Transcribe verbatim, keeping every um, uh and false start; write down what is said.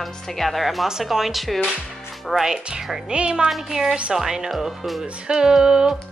Comes together. I'm also going to write her name on here so I know who's who.